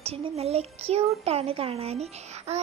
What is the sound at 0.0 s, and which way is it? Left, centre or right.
Speech, right.